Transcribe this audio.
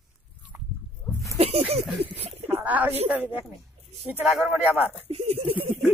खड़ा हो जीते भी देखने। पिछला गोरमटिया मार।